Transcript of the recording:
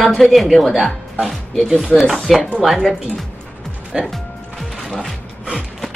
推荐给我的啊，也就是写不完的笔，哎，什么？